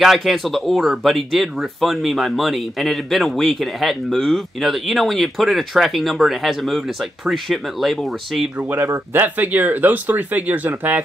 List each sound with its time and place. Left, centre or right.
0.0 s speech: centre
8.7 s speech: right
9.2 s speech: right